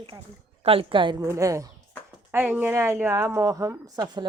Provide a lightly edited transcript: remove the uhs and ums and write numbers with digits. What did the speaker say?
കളിക്കായിരുന്നു അല്ലേ? അത് എങ്ങനെയായാലും ആ മോഹം സഫലം.